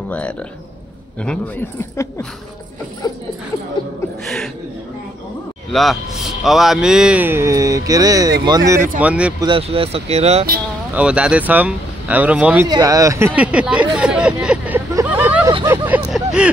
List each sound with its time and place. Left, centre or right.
1.2 s speech: centre
3.0 s a sound: centre
5.7 s a man's voice: centre
9.4 s speech: right
10.9 s speech: centre
12.6 s speech: centre
13.9 s vehicle: centre
15.6 s hubbub: centre